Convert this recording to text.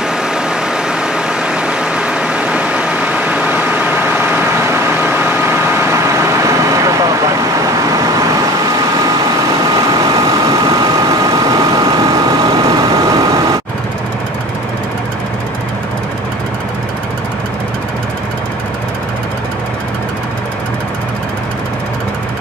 Pick up our right.